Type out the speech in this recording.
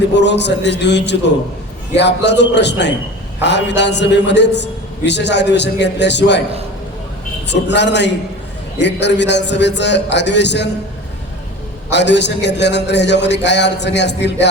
पूर्वक संदेश देऊ इच्छितो की आपला जो प्रश्न आहे हा विधानसभेमध्येच विशेष अधिवेशन घेतल्याशिवाय सुटणार नाही. एकतर विधानसभेचं अधिवेशन घेतल्यानंतर ह्याच्यामध्ये काय अडचणी असतील त्या.